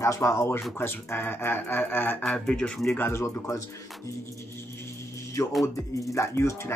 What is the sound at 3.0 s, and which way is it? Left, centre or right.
Speech, left.